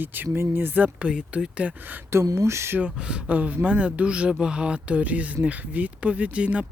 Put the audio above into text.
Мені запитуйте, тому що в мене дуже багато різних відповідей на